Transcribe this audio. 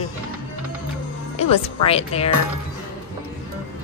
It was right there.